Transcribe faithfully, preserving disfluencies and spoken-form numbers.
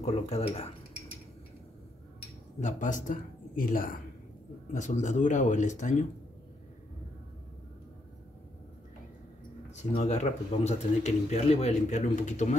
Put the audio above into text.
Colocada la, la pasta y la, la soldadura o el estaño. Si no agarra, pues vamos a tener que limpiarle. Voy a limpiarle un poquito más.